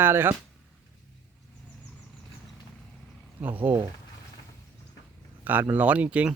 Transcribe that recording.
เลยครับ โอ้โห อากาศมันร้อนจริงๆ